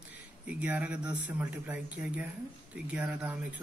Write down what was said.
11 का 10 से मल्टीप्लाई किया गया है तो 11 दाम 100।